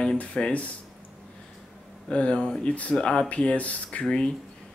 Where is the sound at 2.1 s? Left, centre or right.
Left.